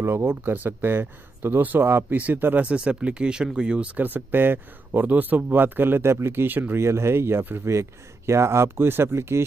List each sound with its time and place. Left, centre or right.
0.0 s speech: right
6.8 s speech: right